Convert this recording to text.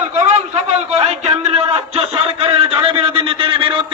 করুন, সফল করুন। এই কেন্দ্রীয় রাজ্য সরকারের জনবিরোধী নীতির বিরুদ্ধে।